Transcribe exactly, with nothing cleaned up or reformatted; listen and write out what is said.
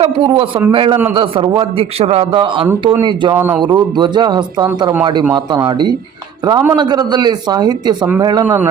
ಪೂರ್ವ ಸಮ್ಮೇಳನದ ಸರ್ವಾಧ್ಯಕ್ಷರಾದ Anthony John ಅವರು ಧ್ವಜ ಹಸ್ತಾಂತರ ಮಾಡಿ ಮಾತನಾಡಿ, ರಾಮನಗರದಲ್ಲಿ ಸಾಹಿತ್ಯ ಸಮ್ಮೇಳನ.